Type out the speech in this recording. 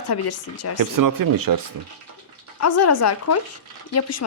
Atabilirsin içerisine. Hepsini atayım mı içerisine? Azar azar koy. Yapışmasın.